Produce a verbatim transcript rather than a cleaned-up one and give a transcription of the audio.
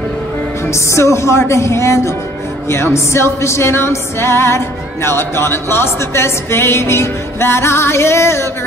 I'm so hard to handle. Yeah, I'm selfish and I'm sad. Now I've gone and lost the best baby that I ever.